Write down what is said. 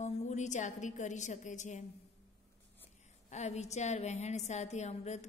મંગુની ચાકરી કરી શકે છે. આ વિચાર વહેણ સાથે અમૃત.